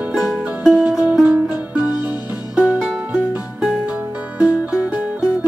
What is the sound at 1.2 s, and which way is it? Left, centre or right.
Music, centre.